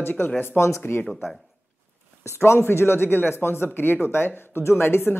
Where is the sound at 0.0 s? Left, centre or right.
Left.